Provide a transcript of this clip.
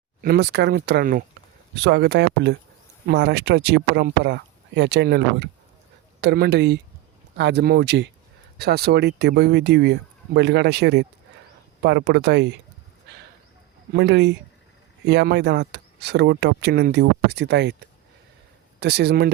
नमस्कार मित्रांनो, स्वागत आहे आपलं महाराष्ट्राची परंपरा या चॅनलवर. तर मंडळी, आज मौजे सासवड येथे भव्य दिव्य बैलगाडा शर्यत पार पडत आहे. मंडळी, या मैदानात सर्व टॉपचे नंदी उपस्थित आहेत. तसेच मंडळी.